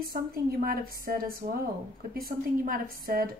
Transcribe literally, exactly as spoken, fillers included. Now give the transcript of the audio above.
Something you might have said as well. Could be something you might have said.